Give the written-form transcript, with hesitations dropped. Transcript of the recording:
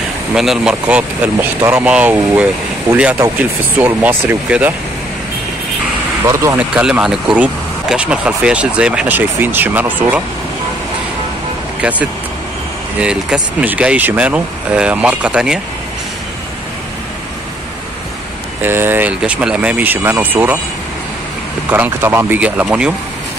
من الماركات المحترمة وليها توكيل في السوق المصري وكده. برضو هنتكلم عن الجروب. كشم الخلفية زي ما إحنا شايفين شيمانو سورا. كاسيت، الكاسيت مش جاي شيمانو، ماركة تانية. الجشم الأمامي شيمانو سورا. الكرنك طبعا بيجي ألمونيوم.